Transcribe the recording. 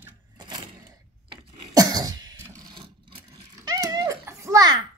Flat.